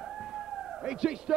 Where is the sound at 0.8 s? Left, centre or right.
Right.